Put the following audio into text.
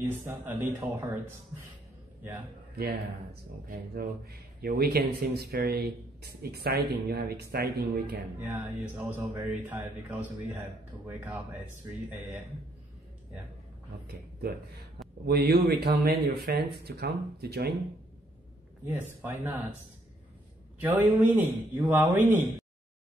It's a little hurts. Yeah. Yes. Okay. So your weekend seems very exciting. You have exciting weekend. Yeah, it's also very tired because we have to wake up at 3 a.m. Yeah. Okay, good. Will you recommend your friends to come to join? Yes, why not? Join winning, you are winning.